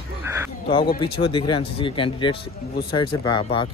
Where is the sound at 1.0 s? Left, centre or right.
Centre.